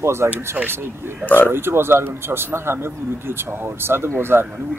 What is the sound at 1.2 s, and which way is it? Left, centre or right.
Speech, left.